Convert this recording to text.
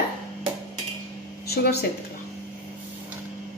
Sugar சேர்த்துக்கலாம்.